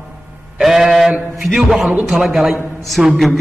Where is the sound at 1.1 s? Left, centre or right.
Right.